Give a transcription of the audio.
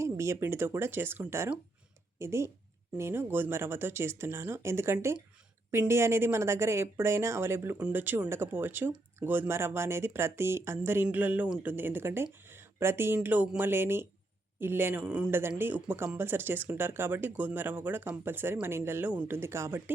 బియ్య పిండితో కూడా చేసుకుంటారు. ఇది నేను గోధుమ రవ్వతో చేస్తున్నాను. ఎందుకంటే పిండి అనేది మన దగ్గర ఎప్పుడైనా అవైలబుల్ ఉండొచ్చు, ఉండకపోవచ్చు. గోధుమ రవ్వ అనేది ప్రతి అందరి ఇండ్లల్లో ఉంటుంది. ఎందుకంటే ప్రతి ఇంట్లో ఉప్మా లేని ఇల్లే ఉండదండి. ఉప్మా కంపల్సరీ చేసుకుంటారు కాబట్టి గోధుమ రవ్వ కూడా కంపల్సరీ మన ఇళ్ళల్లో ఉంటుంది. కాబట్టి.